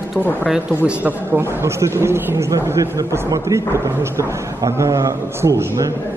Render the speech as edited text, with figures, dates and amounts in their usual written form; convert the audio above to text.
Туру про эту выставку. Ну, что эту выставку нужно обязательно посмотреть, потому что она сложная.